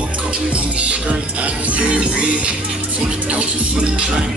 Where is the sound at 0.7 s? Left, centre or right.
Right.